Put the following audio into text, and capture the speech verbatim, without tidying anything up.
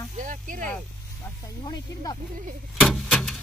जरा किरे। बस सही होने किरदा।